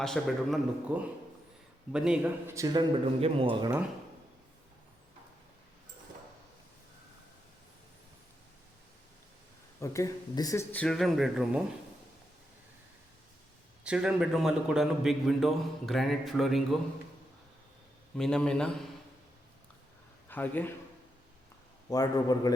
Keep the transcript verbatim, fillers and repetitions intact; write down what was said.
Master ಬೆಡ್ರೂಮ್ನ look. ಬನ್ನಿ, ಈಗ children ಬೆಡ್ರೂಮ್ಗೆ move ಆಗೋಣ. Okay, this is children bedroom. Children ಬೆಡ್ರೂಮಲ್ಲೂ ಕೂಡ big window, granite flooring, ಮಿನ ಮಿನ ಹಾಗೆ ವಾರ್ಡ್ರೋಬರ್ಗಳು.